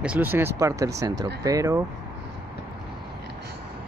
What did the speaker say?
Slussen es parte del centro, pero.